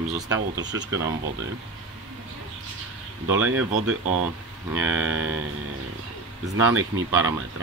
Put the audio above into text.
Zostało troszeczkę nam wody. Doleję wody o znanych mi parametrach.